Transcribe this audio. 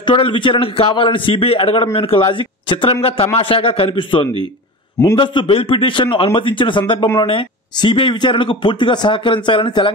Custodial విచారణకు కావాలని CBI అడగడం వెనుక లాజిక్ చిత్రంగా తమాషాగా కనిపిస్తోంది. ముందస్తు బెయిల్ పిటిషన్ను అనుమతించిన సందర్భంలోనే సిబిఐ విచారణకు పూర్తిగా సహకరించాలని తెలంగాణ